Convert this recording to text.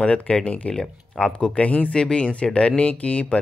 मदद करने के लिए। आपको कहीं से भी इनसे डरने की,